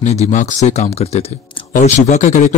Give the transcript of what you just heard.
अपने दिमाग से काम करते थे। और शिवा का कैरेक्टर।